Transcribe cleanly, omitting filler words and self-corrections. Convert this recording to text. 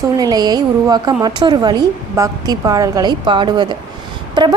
சூழ்நிலையை உருவாக்க மற்றொரு வழி பக்தி பாடல்களை பாடுவது.